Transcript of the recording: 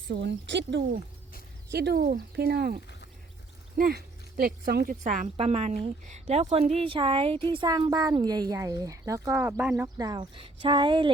0คิดดู คิดดูพี่น้อง เนี่ยเหล็ก 2.3 ประมาณนี้ แล้วคนที่ใช้ที่สร้างบ้านใหญ่ ๆ แล้วก็บ้านน็อกดาวน์ใช้เหล็ก